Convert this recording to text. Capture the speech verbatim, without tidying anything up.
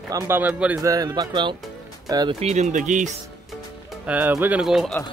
Bam bam, everybody's there in the background. Uh, they're feeding the geese. Uh, we're gonna go uh,